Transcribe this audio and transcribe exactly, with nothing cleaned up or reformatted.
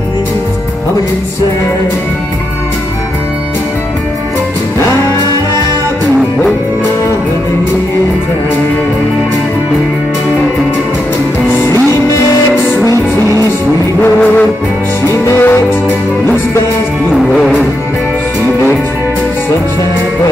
On the inside. Tonight I'll be holding my honey tight. She makes sweet tea sweeter. She makes blue skies bluer. She makes sunshine brighter.